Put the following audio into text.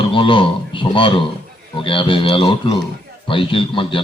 వర్గంలో సుమారు ఒక 50,000 ఓట్లు పైచీలకు మన.